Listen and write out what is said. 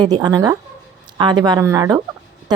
తేదీ అనగా ఆదివారం నాడు.